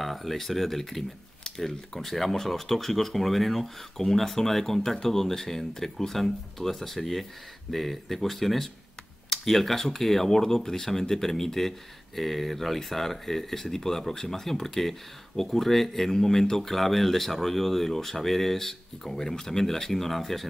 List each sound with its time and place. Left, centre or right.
0.0 s speech: centre